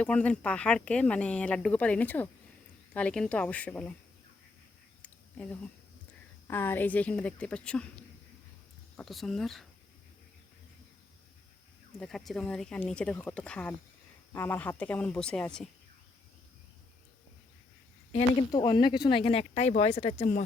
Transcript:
কোনোদিন পাহাড়কে মানে লাড্ডু গোপাল এনেছো? তাহলে কিন্তু অবশ্যই বলো। এই দেখো, আর এই যে এখানে দেখতে পাচ্ছ কত সুন্দর দেখাচ্ছি তোমাদেরকে। আর নিচে দেখো কত খাদ, আমার হাতে কেমন বসে আছে। এখানে কিন্তু অন্য কিছু না, এখানে একটাই ভয়, সেটা হচ্ছে।